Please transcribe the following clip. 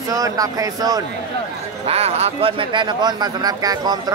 0 10K 0 បាទអរគុណមែនតើបងប្អូនបាទសម្រាប់ការគាំទ្រ។